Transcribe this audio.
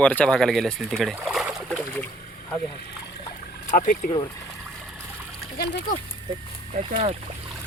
वरच्या भागाला गेले असतील तिकडे. हा घे, हा. हा फेक तिकडे वरती. त्याच्यात.